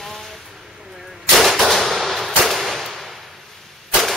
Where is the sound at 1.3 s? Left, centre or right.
Centre.